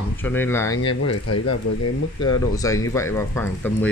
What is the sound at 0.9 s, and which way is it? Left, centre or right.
Speech, left.